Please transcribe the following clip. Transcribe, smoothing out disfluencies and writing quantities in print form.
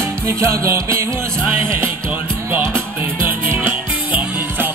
เขาก็มีหัวใจให้คนบอกไม่เหมือนยิ่งยอมตอนที่เศร้า